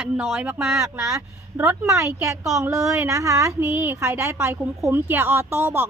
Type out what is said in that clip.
น้อยมากๆนะ รถใหม่แกะกล่องเลยนะคะ นี่ใครได้ไปคุ้มๆเกียร์ออโต้บอก